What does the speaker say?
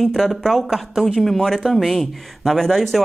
Entrada para o cartão de memória também. Na verdade, você